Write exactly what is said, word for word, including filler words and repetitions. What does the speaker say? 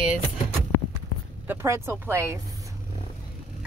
Is the pretzel place.